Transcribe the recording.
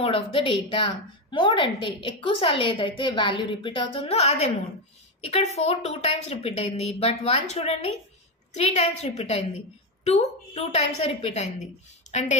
Mode of the data. Mode అంటే ఎక్కువసార్లు ఏదైతే వాల్యూ రిపీట్ అవుతుందో అదే మోడ్. ఇక్కడ 4 2 టైమ్స్ రిపీట్ అయింది, బట్ 1 చూడండి 3 టైమ్స్ రిపీట్ అయింది, 2 2 టైమ్స్ రిపీట్ అయింది. అంటే